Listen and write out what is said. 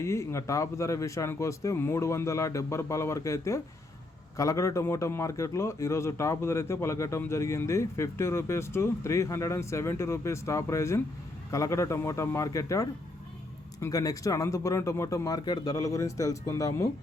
ఇంకా టాప్ ధర విషయానికి వస్తే 370 రూపాయల వరకు అయితే కలకడ టమోటా మార్కెట్లో ఈరోజు టాప్ ధర అయితే పలకటం జరిగింది. ₹50 to ₹370 top price in Kalakada tomato market yard. ఇంకా next Anantapuram tomato market ధరల గురించి తెలుసుకుందాము.